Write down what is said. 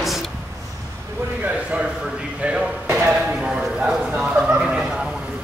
What do you guys charge for detail? Testing order. That was not.